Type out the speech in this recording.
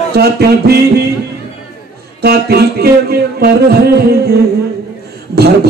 कातिल भी कातिल के पर है ये भर।